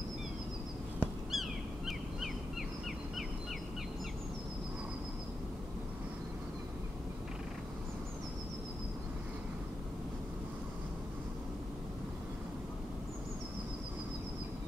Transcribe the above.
(no speech)